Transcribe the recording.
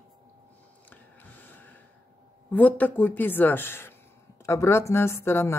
Вот такой пейзаж. Обратная сторона.